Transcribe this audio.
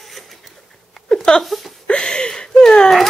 No.